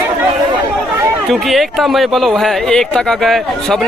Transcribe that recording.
क्योंकि एकता में बलो है, एकता का गए सब।